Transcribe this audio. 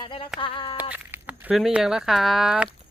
ได้แล้วครับ พื้นไม่เอียงแล้วครับ